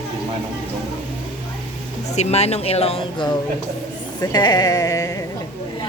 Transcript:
Si Manong Ilonggo. Si Manong Ilonggo.